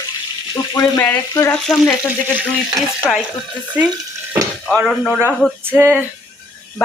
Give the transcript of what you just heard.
দুপুরে ম্যারিনেট করে রাখলাম না, এখান থেকে 2 পিস ফ্রাই করতেছি। অরণ্যরা হচ্ছে।